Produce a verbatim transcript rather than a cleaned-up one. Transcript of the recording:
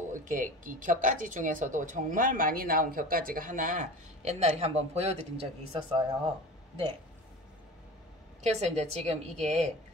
이렇게 이 곁가지 중에서도 정말 많이 나온 곁가지가 하나 옛날에 한번 보여드린 적이 있었어요. 네. 그래서 이제 지금 이게.